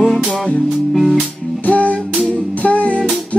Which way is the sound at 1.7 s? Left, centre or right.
Left.